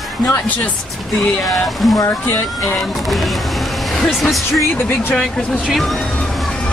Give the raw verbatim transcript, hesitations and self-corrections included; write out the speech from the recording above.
Not just the uh, market and the Christmas tree, the big giant Christmas tree.